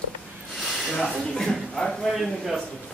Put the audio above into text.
Краски, акварельной краски.